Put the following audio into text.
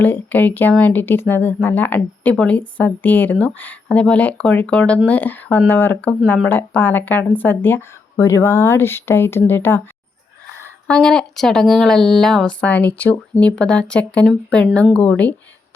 കഴിക്കാൻ വേണ്ടിയിട്ടിരുന്നത്. നല്ല അടിപൊളി സദ്യയായിരുന്നു. അതേപോലെ കോഴിക്കോട് നിന്ന് വന്നവർക്കും നമ്മുടെ പാലക്കാടൻ സദ്യ ഒരുപാട് ഇഷ്ടമായിട്ടുണ്ട് കേട്ടോ. അങ്ങനെ ചടങ്ങുകളെല്ലാം അവസാനിച്ചു. ഇനിയിപ്പോൾ ദാ ചെക്കനും പെണ്ണും കൂടി.